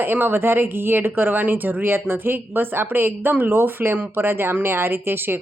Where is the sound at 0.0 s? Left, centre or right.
Right.